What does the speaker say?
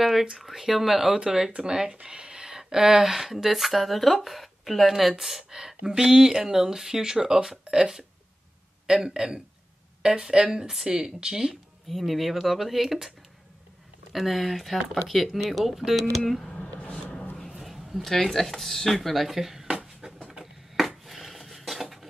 Ruikt heel mijn auto ruikt ernaar. Dit staat erop. Planet B en dan Future of FMCG. Geen idee wat dat betekent. En ik ga het pakje nu open doen. Het ruikt echt super lekker.